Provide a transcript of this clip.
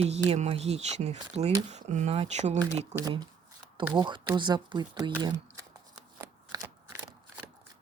Є магічний вплив на чоловікові, того, хто запитує.